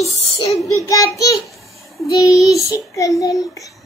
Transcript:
Değişik.